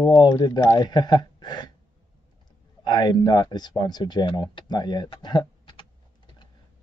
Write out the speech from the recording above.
Wall, didn't I? I'm not a sponsored channel. Not yet.